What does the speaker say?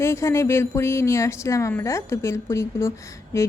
তো এখানে বেলপুরি নিয়ে আসছিলাম আমরা, তো বেলপুরিগুলো রেডি।